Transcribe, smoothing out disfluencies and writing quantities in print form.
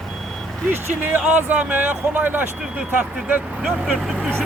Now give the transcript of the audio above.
İşçiliği azameye kolaylaştırdığı takdirde dört dörtlük düşün.